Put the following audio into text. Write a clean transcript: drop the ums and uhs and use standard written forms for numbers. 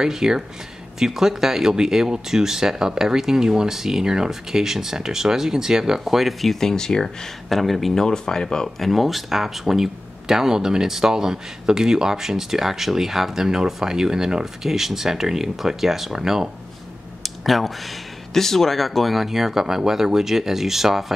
Right here. If you click that, you'll be able to set up everything you want to see in your notification center. So as you can see, I've got quite a few things here that I'm going to be notified about. And most apps, when you download them and install them, they'll give you options to actually have them notify you in the notification center, and you can click yes or no. Now, this is what I got going on here. I've got my weather widget. As you saw, if I